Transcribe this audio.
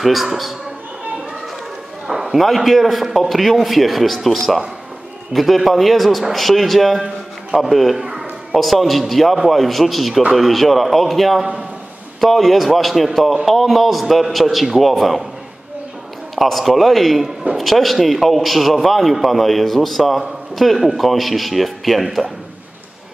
Chrystus. Najpierw o triumfie Chrystusa. Gdy Pan Jezus przyjdzie, aby osądzić diabła i wrzucić go do jeziora ognia, to jest właśnie to: ono zdepcze ci głowę. A z kolei wcześniej o ukrzyżowaniu Pana Jezusa: ty ukąsisz je w piętę.